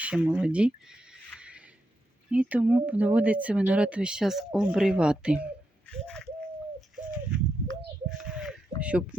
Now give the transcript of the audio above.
Ще молоді. І тому доводиться виноград весь час обривати, щоб